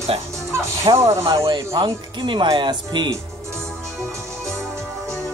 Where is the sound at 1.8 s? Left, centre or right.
Right.